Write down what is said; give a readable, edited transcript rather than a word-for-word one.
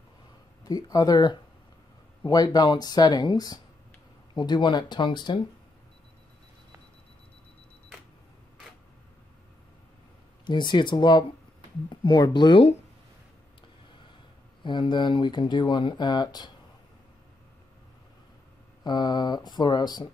The other white balance settings, we'll do one at tungsten. You can see it's a lot more blue. And then we can do one at fluorescent.